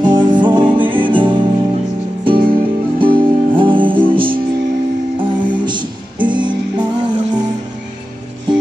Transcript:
Far from me now. I wish in my life.